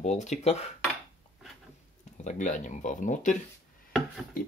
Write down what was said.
Болтиках. Заглянем вовнутрь и